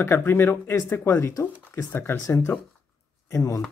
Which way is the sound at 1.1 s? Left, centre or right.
Left.